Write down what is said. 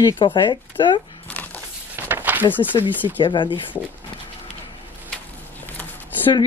Il est correct. Mais c'est celui-ci qui avait un défaut. Celui